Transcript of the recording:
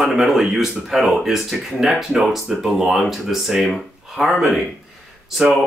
Fundamentally use the pedal is to connect notes that belong to the same harmony. So